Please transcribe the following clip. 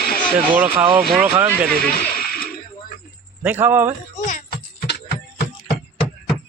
કે ગોળો ખાવો, ગોળો ખાવો એમ કહેતી હતી. નહીં ખાવો હવે?